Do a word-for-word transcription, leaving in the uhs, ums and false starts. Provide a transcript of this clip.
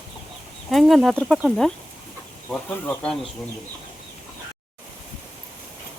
ಹೆಂಗಂದು ಹತ್ತು ರೂಪಾಯ್ಕೊಂದ? ಕೊಟ್ಟನ್ ರೊಕ್ಕ ಇಸ್ಕೊಂಡಿಲ್ಲ.